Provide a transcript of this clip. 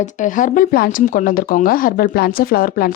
Herbal பிளான்ட்ஸும் கொண்டு வந்திருக்கோங்க. Herbal plants, flower plants.